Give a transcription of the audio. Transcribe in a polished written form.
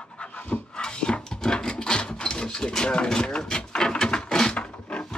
Stick that in there.